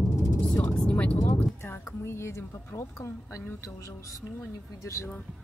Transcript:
Все, снимать влог. Так, мы едем по пробкам. Анюта уже уснула, не выдержала.